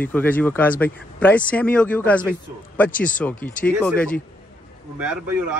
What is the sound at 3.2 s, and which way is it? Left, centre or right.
Speech, centre.